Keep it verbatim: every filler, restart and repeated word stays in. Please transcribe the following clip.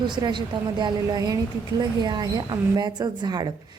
दुसऱ्या शेतामध्ये आलेलो आहे आणि तिथलं हे आहे आंब्याचं झाड.